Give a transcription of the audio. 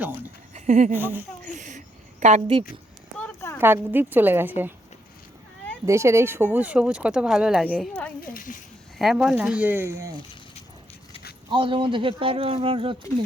কাকদ্বীপ, কাকদ্বীপ চলে গেছে। দেশের এই সবুজ সবুজ কত ভালো লাগে। হ্যাঁ বল না। আমাদের মধ্যে সে।